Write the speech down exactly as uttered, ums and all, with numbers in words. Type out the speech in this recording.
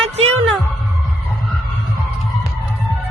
যেও না।